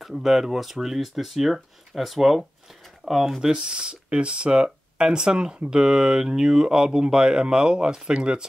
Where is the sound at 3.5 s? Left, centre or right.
Right.